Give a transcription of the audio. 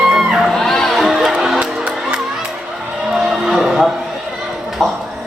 ฮัลโหลครับ อ๋อ